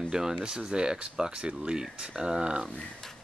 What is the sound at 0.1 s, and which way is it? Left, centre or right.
Speech, centre.